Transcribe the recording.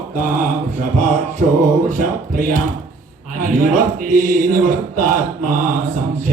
വൃഷഭാക്ഷോ വൃഷപ്രിയ അനിവർത്തി നിവൃത്താത്മാ.